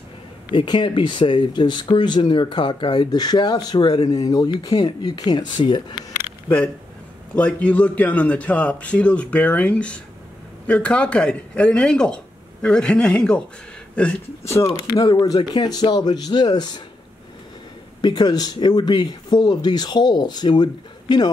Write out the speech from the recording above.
It can't be saved. There's screws in there cockeyed. The shafts are at an angle. You can't see it. But like you look down on the top, see those bearings? They're cockeyed at an angle. They're at an angle. So in other words, I can't salvage this because it would be full of these holes. It would, you know,